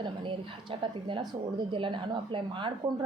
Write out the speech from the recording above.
ನಮ್ಮ ಮನೆಯವ್ರಿಗೆ ಹಚ್ಚಾಕತ್ತಿದ್ನಲ್ಲ, ಸೊ ಉಳ್ದಿದ್ದೆಲ್ಲ ನಾನು ಅಪ್ಲೈ ಮಾಡ್ಕೊಂಡ್ರೆ.